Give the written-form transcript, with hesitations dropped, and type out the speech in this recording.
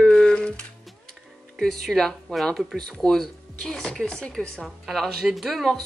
Que celui-là. Voilà, un peu plus rose. Qu'est-ce que c'est que ça? Alors j'ai deux morceaux.